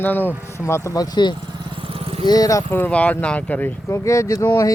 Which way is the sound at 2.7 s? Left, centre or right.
Left.